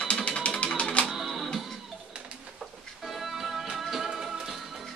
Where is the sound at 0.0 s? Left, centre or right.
Left.